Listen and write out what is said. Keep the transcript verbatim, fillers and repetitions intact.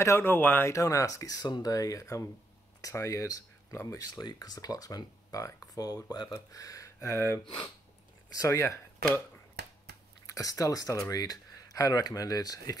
I don't know why, don't ask. It's Sunday, I'm tired, not much sleep because the clocks went back, forward, whatever. Um, so yeah, but a stellar, stellar read. Highly recommended. If